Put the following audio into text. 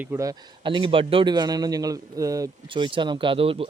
കൂടെ അല്ലെങ്കിൽ ബഡോടി വേണമെന്ന് നിങ്ങൾ ചോദിച്ചാൽ നമുക്ക് അത്.